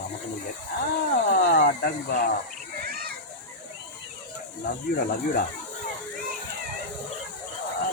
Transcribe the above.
Makaluyat. Ah, dangba. Love you da, love you da.